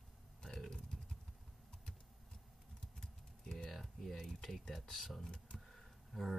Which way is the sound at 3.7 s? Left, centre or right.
Centre.